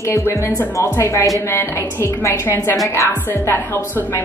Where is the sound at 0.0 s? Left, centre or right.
Left.